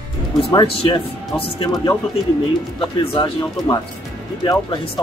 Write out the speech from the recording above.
O Smart Chef é um sistema de autoatendimento da pesagem automática, ideal para restaurantes.